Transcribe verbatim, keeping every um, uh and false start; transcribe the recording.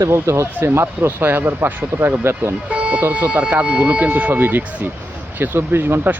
বলতে হচ্ছে মাত্র ছয় হাজার পাঁচশত টাকা বেতন, অথচ তার কাজগুলো কিন্তু সবই রিক্সি। সে চব্বিশ ঘন্টা।